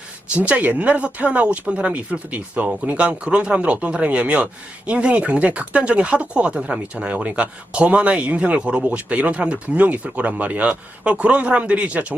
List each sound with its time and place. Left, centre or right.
0.3 s speech: right